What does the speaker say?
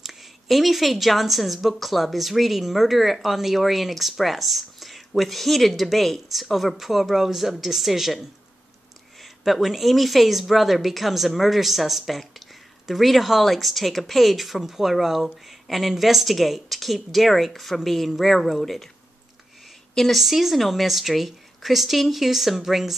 Amy Faye Johnson's book club is reading Murder on the Orient Express, with heated debates over Poirot's decision. But when Amy Faye's brother becomes a murder suspect, the Readaholics take a page from Poirot and investigate to keep Derek from being railroaded. In a seasonal mystery, Christine Hewson brings